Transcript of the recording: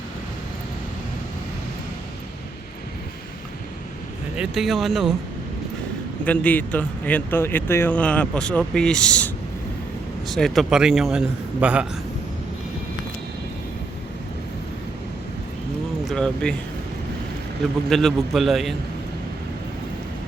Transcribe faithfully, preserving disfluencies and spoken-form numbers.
Ito yung ano, hanggang dito. Ayan to, ito yung uh, post office. So ito pa rin yung ano, baha. Hmm, grabe. Lubog na lubog pala yan.